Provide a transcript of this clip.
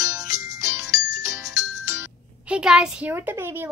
Hey guys, here with the baby.